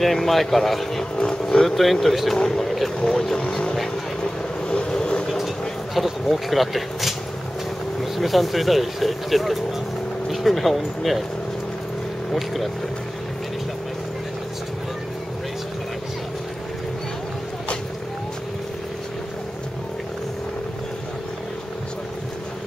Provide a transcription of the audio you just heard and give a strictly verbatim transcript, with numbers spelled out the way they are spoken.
ねんまえからずっとエントリーしてる車が結構多いんじゃないですかね。家族も大きくなってる。娘さん連れたりして来てるけど、みんなね、大きくなってる。